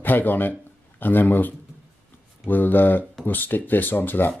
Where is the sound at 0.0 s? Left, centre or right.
Left.